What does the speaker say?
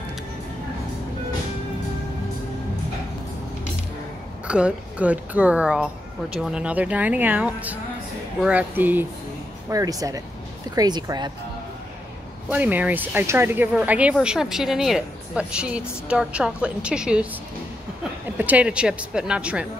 Good, good girl. We're doing another dining out. We're at the, I already said it, the Crazy Crab. Bloody Mary's. I tried to give her, I gave her shrimp. She didn't eat it. But she eats dark chocolate and tissues and potato chips, but not shrimp.